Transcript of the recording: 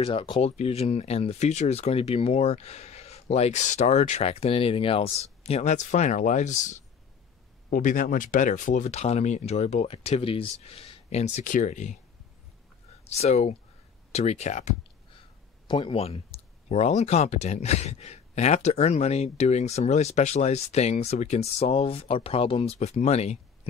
Out cold fusion, and the future is going to be more like Star Trek than anything else. You know, that's fine. Our lives will be that much better, full of autonomy, enjoyable activities, and security. So, to recap, point one, we're all incompetent and have to earn money doing some really specialized things so we can solve our problems with money.